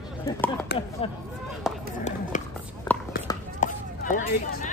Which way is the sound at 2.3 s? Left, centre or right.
Left.